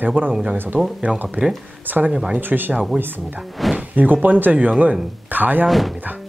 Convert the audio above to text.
데보라 농장에서도 이런 커피를 상당히 많이 출시하고 있습니다. 일곱 번째 유형은 가향입니다.